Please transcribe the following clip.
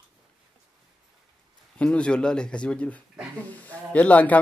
Hinnu si wallaale kasii wajji dhufe. Yalla.